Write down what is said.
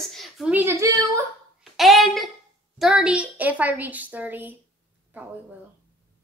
For me to do, and 30 if I reach 30, probably will.